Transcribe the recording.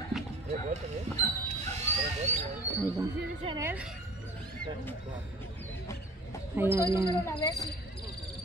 Ahí va. Allá viene.